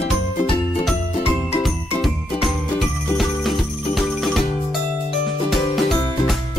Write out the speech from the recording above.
(no speech)